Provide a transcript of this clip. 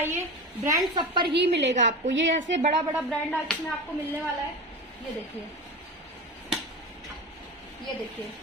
ये ब्रांड सब पर ही मिलेगा आपको। ये ऐसे बड़ा बड़ा ब्रांड आज इसमें आपको मिलने वाला है। ये देखिए, ये देखिए।